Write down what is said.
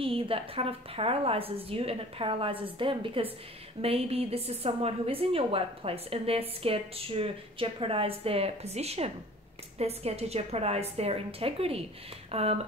That kind of paralyzes you and it paralyzes them, because maybe this is someone who is in your workplace and they're scared to jeopardize their position. They're scared to jeopardize their integrity.